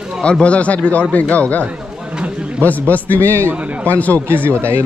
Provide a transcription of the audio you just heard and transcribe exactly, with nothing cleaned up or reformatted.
और बाजार साइड भी तो और महंगा होगा। बस बस्ती में पाँच सौ के जी होता है।